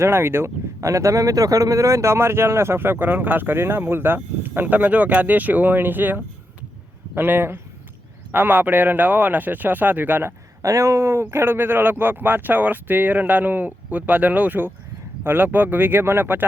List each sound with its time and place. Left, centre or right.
0.0 s speech: right
10.6 s speech: right